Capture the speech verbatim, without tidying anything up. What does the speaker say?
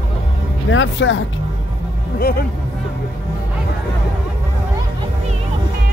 Knapsack. Run.